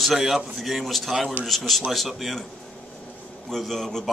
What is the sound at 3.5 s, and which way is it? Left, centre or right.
Speech, centre.